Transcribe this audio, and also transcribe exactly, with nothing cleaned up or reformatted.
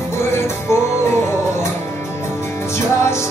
Work for. Just.